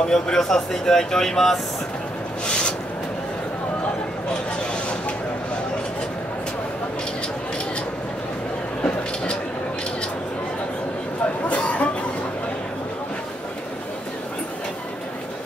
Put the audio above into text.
見送りをさせていただいております。